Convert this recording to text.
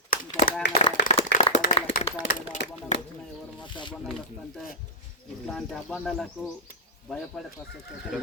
ఇంకొక ఆయన అదే లక్ష్మణ్ సార్ ఏదో అబండాలు వచ్చినాయి, ఎవరు మోస్తే అబండాలు వస్తుంటే ఇట్లాంటి అబండాలకు భయపడే పరిస్థితి.